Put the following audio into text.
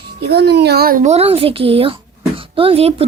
이거는요, 노란색이에요. 노란색 예쁘죠?